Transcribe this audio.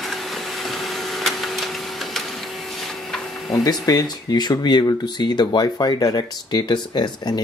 On this page, you should be able to see the Wi-Fi Direct status as